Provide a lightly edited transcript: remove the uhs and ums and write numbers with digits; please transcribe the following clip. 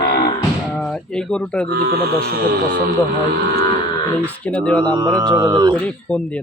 এই গরুটা যদি কোনো দর্শকের পছন্দ হয় তাহলে স্ক্রিনে দেওয়া নাম্বারে যোগাযোগ করে ফোন দিয়ে।